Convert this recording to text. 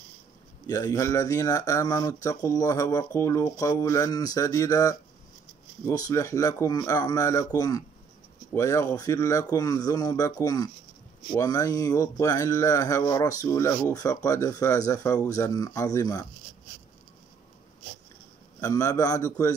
يا أيها الذين آمنوا اتقوا الله وقولوا قولا سديدا يصلح لكم أعمالكم ويغفر لكم ذنوبكم ومن يطع الله ورسوله فقد فاز فوزا عظيما. أما بعد، kwezi.